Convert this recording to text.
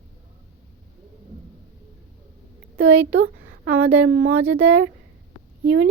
তো এই তো আমাদের মজাদার।